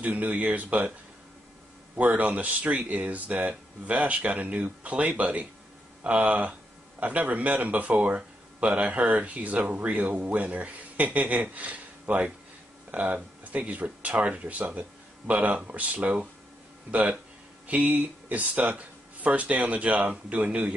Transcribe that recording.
Do New Year's, but word on the street is that Vash got a new play buddy. I've never met him before, but I heard he's a real winner. Like, I think he's retarded or something, but or slow. But he is stuck first day on the job doing New Year's.